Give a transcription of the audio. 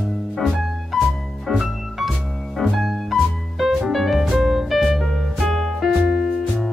(no speech)